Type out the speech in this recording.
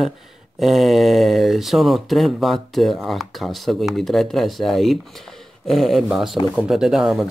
Sono 3 watt a cassa, quindi 3, 3, 6 e basta. L'ho comprate da Amazon.